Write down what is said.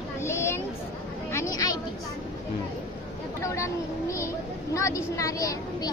Lens आणि eyepiece. डोळ्यांनी न दिसणारे.